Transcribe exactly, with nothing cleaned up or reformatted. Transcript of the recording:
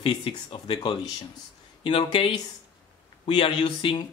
Physics of the collisions. In our case, we are using